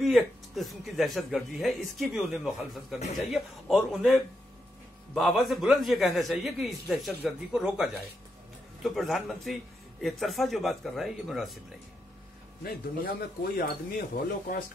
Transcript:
भी एक किस्म की दहशतगर्दी है, इसकी भी उन्हें मुखालफत करनी चाहिए और उन्हें बाबा से बुलंद ये कहना चाहिए कि इस दहशतगर्दी को रोका जाए। तो प्रधानमंत्री एक तरफा जो बात कर रहा है ये मुनासिब नहीं है। नहीं, दुनिया में कोई आदमी होलोकॉस्ट।